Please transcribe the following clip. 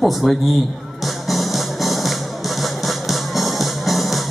Poslední.